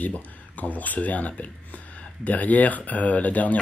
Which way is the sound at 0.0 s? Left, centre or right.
Left.